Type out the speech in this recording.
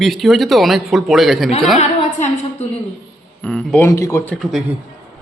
বৃষ্টি হয়েছে তো অনেক ফুল পড়ে গেছে নিচে, না? আরো আছে, আমি সব তুলিনি। বোন কি করছে একটু দেখি।